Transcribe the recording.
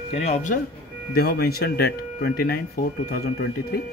Can you observe? They have mentioned date 29/4/2023.